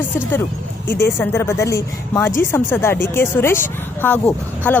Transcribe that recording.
ಇದೇ ಸಂದರ್ಭದಲ್ಲಿ ಮಾಜಿ ಸಂಸದ ಡಿಕೆ ಸುರೇಶ್ ಹಾಗೂ ಹಲವು.